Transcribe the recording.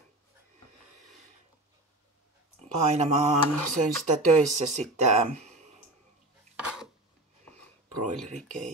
Painamaan. Söin sitä töissä sitä broilerikeittoa.